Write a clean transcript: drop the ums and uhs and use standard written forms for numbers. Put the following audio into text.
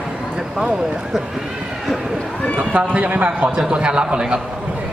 ยันเป้าเลยอะ ถ้ายังไม่มาขอเชิญตัวแทนรับก่อนเลยครับ